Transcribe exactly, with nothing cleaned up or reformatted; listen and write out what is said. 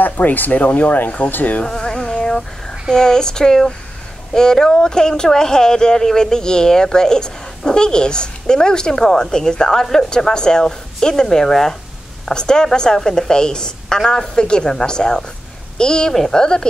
That bracelet on your ankle too. Oh, I know. Yeah, it's true. It all came to a head earlier in the year, but it's... The thing is, the most important thing is that I've looked at myself in the mirror, I've stared myself in the face, and I've forgiven myself. Even if other people